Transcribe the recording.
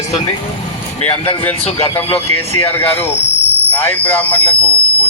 చేస్తుంది. మీ అందరికి తెలుసు, గతంలో కేసీఆర్ గారు నాయి బ్రాహ్మణులకు.